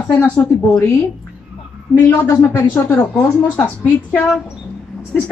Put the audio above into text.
Καθένας ό,τι μπορεί, μιλώντας με περισσότερο κόσμο, στα σπίτια, στις